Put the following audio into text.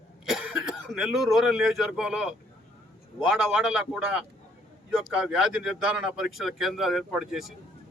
Nellore rural నియోజకవర్గంలో వాడవాడలా కూడా ఈ యొక్క వ్యాధి నిర్ధారణ పరీక్షల కేంద్రాలు ఏర్పాటు చేసి.